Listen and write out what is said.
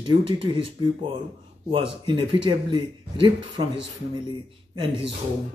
Duty to his people was inevitably ripped from his family and his home.